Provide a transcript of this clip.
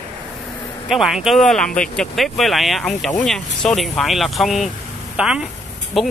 Các bạn cứ làm việc trực tiếp với lại ông chủ nha. Số điện thoại là 08.